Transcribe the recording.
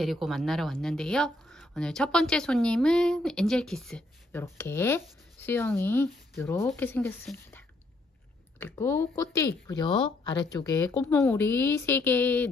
데리고 만나러 왔는데요. 오늘 첫 번째 손님은 엔젤키스. 이렇게 수영이 이렇게 생겼습니다. 그리고 꽃도 이쁘죠? 아래쪽에 꽃몽울이 3개,